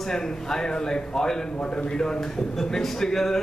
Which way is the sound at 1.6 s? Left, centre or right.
Left.